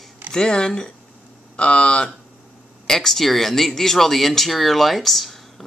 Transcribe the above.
Then exterior, and these are all the interior lights.